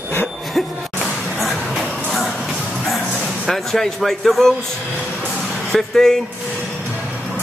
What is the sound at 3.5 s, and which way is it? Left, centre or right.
Music, centre.